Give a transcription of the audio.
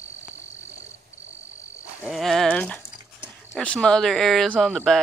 And there's some other areas on the back.